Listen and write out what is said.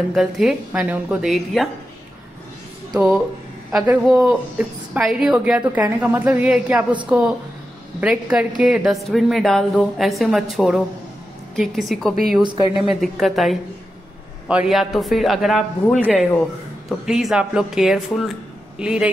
Uncle थे, मैंने उनको दे दिया। तो अगर वो एक्सपायरी हो गया तो कहने का मतलब ये है कि आप उसको ब्रेक करके डस्टबिन में डाल दो, ऐसे मत छोड़ो कि किसी को भी यूज़ करने में दिक्कत आई। और या तो फिर अगर आप भूल गए हो तो प्लीज़ आप लोग केयरफुली रहिए।